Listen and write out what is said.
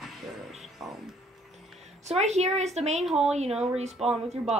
Here it is. So right here is the main hall, you know, where you spawn with your bot.